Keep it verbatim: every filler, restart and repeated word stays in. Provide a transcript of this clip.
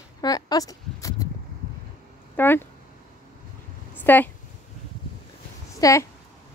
Right, Oscar. Go on. Stay. Stay.